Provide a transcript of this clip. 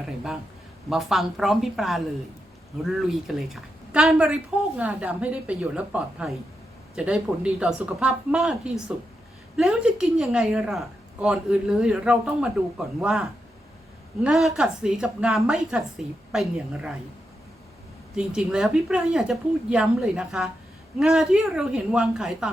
อะไรบ้าง มาฟังพร้อมพี่ปลาเลยลุยกันเลยค่ะ การบริโภคงาดำให้ได้ประโยชน์และปลอดภัย จะได้ผลดีต่อสุขภาพมากที่สุด แล้วจะกินยังไงล่ะ ก่อนอื่นเลยเราต้องมาดูก่อนว่า งาขัดสีกับงาไม่ขัดสีเป็นอย่างไร จริงๆ แล้วพี่ปลาอยากจะพูดย้ำเลยนะคะ งาที่เราเห็นวางขายตาม